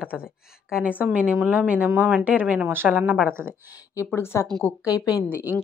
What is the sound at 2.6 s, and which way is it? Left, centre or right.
Speech, right.